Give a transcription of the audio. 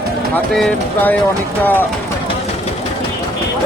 হাটের প্রায় অনেকটা।